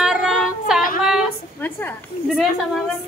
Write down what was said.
Sama. Masa? Jenengan samaran.